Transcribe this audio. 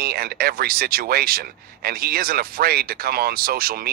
And every situation, and he isn't afraid to come on social media.